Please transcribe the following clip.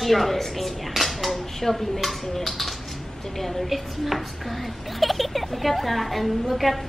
Strawberries, yeah. And she'll be mixing it together. It smells good, guys. Look at that, and look at the